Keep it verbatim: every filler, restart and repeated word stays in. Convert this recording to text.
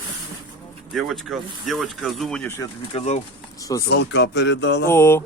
Девочка, девочка з Умані, що я тобі казав, Що це? Салка передала. О,